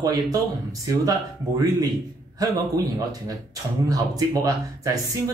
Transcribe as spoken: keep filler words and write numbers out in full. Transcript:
過亦都唔少得每年香港管弦樂團嘅重頭節目啊，就係。